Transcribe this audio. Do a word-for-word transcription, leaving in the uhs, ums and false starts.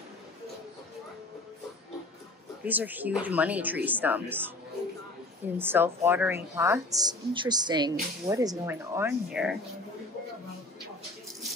These are huge money tree stumps in self-watering pots. Interesting. What is going on here?